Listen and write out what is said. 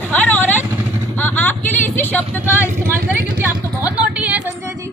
हर औरत आपके लिए इसी शब्द का इस्तेमाल करे, क्योंकि आप तो बहुत नोटी हैं संजय जी।